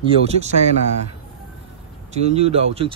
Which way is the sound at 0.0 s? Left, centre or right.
Centre.